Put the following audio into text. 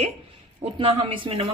उतना हम इसमें नमक।